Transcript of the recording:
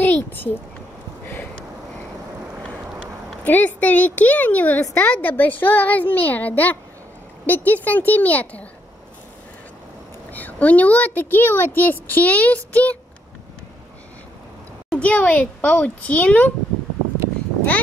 Смотрите. Крестовики, они вырастают до большого размера, до 5 сантиметров. У него такие вот есть челюсти. Делает паутину.